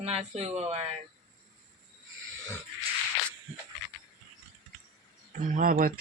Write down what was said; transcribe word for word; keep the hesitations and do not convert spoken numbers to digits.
नाही सोय बाबा. हा.